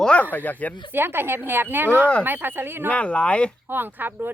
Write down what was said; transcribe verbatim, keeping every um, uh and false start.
ยข่อยอยากเห็น เสียงก็แหบๆแน่เนาะ เออ ไม้พัสลีเนาะ งานหลาย ห้องขับโด